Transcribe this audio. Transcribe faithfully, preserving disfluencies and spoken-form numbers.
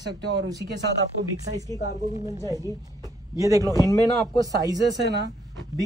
सकते हो। और उसी के साथ आपको बिग साइज की कार्गो भी मिल जाएगी। ये देख लो, इनमें ना आपको साइजेस है ना।